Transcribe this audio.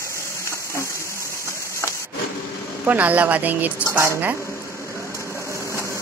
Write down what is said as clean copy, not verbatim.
இப்போ நல்லா வதங்கிருச்சு பாருங்கள்.